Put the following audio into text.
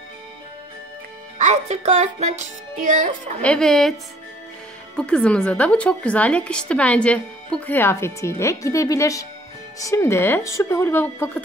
Artık konuşmak istiyoruz ama. Evet. Bu kızımıza da bu çok güzel yakıştı bence. Bu kıyafetiyle gidebilir. Şimdi şu Polly Pocket.